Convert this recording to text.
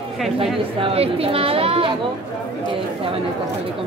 Genial. Allí estaba mi padre Santiago, que estaba en el casal de.